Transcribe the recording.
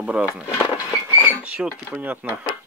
Образные. Щетки, понятно.